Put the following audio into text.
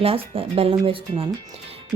Glass బెల్లం వేసుకున్నాను.